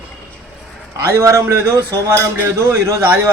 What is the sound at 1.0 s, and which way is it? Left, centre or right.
A man's voice, right.